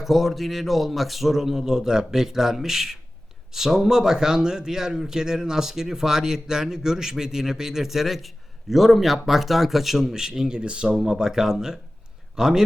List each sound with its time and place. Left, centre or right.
0.0 s a man's voice: centre
10.6 s speech: right
10.9 s a man's voice: centre